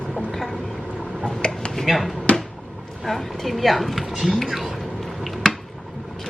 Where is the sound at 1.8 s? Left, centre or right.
Centre.